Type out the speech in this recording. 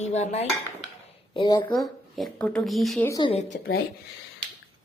বানাই। এ দেখো, এক কোটো ঘি শেষ হয়ে যাচ্ছে প্রায়।